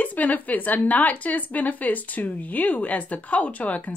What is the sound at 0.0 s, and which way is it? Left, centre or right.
A woman's voice, left.